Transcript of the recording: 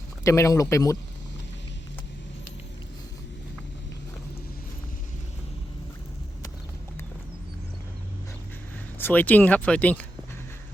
จะไม่ต้องลงไปมุด สวยจริงครับ สวยจริง